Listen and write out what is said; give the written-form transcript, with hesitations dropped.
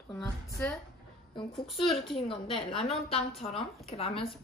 도너츠, 이건 국수를 튀긴 건데 라면 땅처럼 이렇게 라면.